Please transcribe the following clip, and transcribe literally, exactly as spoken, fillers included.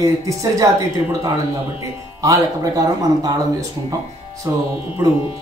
తిస్ర జాతి త్రిపుట తాళం కాబట్టి ఆ లెక్క ప్రకారం మనం తాళం వేసుకుంటాం. సో ఇప్పుడు.